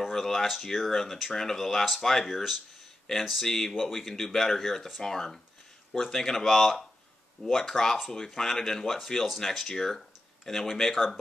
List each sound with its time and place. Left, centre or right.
0.0 s speech: centre
3.7 s speech: centre